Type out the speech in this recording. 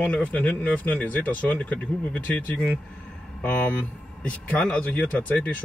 Vorne öffnen, hinten öffnen, ihr seht das schon, ihr könnt die Hupe betätigen. Ich kann also hier tatsächlich